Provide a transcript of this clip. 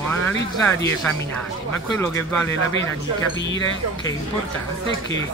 Analizzati e esaminati, ma quello che vale la pena di capire, che è importante, è che